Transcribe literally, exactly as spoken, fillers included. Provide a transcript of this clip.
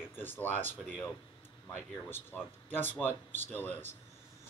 Because the last video, my ear was plugged. Guess what? Still is.